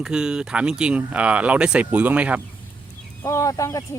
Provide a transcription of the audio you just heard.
คือถามจริงๆเราได้ใส่ปุ๋ยบ้างไหมครับ ก็ต้องกระฉี